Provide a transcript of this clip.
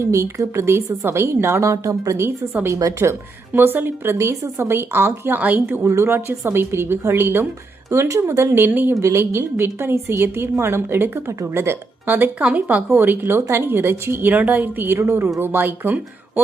மேற்கு பிரதேச சபை, நானாட்டம் பிரதேச சபை மற்றும் முசலி பிரதேச சபை ஆகிய 5 உள்ளூராட்சி சபை பிரிவுகளிலும் இன்று முதல் நிர்ணய விலையில் விற்பனை செய்ய தீர்மானம் எடுக்கப்பட்டுள்ளது. அதற்கமைவாக 1 கிலோ தனி இறைச்சி 2200 ரூபாய்க்கும்,